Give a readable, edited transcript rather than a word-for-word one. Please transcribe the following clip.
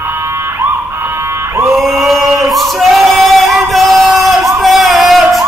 Oh, say does that